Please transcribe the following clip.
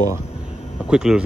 A quick little